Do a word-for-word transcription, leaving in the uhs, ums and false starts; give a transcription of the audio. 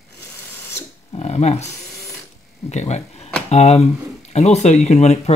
Uh, mouse. Okay, right. Um, and also you can run it.